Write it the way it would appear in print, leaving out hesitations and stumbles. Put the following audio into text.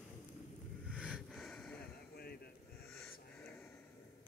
Yeah, that way that they have that sign there.